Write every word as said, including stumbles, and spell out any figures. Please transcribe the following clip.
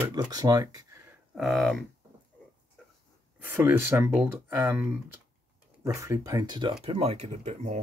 It looks like um, fully assembled and roughly painted up. It might get a bit more.